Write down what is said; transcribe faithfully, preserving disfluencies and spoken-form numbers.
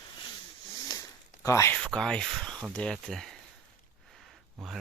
Кайф, кайф ходити.